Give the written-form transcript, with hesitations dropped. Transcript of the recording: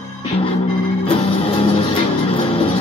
(no speech)